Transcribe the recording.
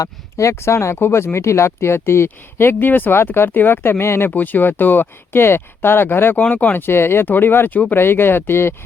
એક ક્ષણ ખૂબ જ મીઠી લાગતી હતી. એક દિવસ વાત કરતી વખતે મેં એને પૂછ્યું હતું કે તારા ઘરે કોણ કોણ છે? એ થોડીવાર ચૂપ રહી ગઈ હતી.